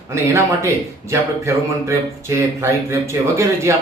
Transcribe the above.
અને એના માટે જે આપણે ફેરોમોન ટ્રેપ છે, ફ્લાય ટ્રેપ છે વગેરે જે.